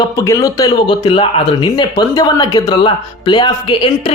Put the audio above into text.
Cup ಗೆಲ್ಲುತ್ತಾ ಇಲ್ವೋ ಗೊತ್ತಿಲ್ಲ, ಆದ್ರೆ ನಿನ್ನೆ ಪಂದ್ಯವನ್ನ ಗೆದ್ರಲ್ಲ, ಪ್ಲೇ ಆಫ್ಗೆ ಎಂಟ್ರಿ.